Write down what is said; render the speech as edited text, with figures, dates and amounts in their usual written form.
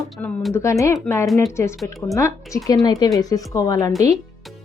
మనం ముందుగానే మ్యారినేట్ చేసి పెట్టుకున్న చికెన్ అయితే వేసేసుకోవాలండి.